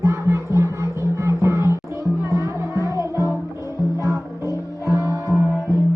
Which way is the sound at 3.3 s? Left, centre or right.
Left.